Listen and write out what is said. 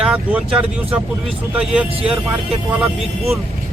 या 2-4 दिवसापूर्वी सुद्धा एक शेअर मार्केटवाला बिग बुल.